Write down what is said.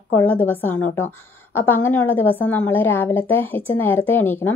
ഉള്ള ദിവസമാണ് കേട്ടോ. അപ്പോൾ അങ്ങനെയുള്ള ദിവസം നമ്മൾ രാവിലത്തെ ഇച്ചിരി നേരത്തെ എണീക്കണം.